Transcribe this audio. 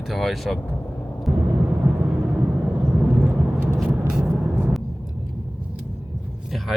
হয় সব।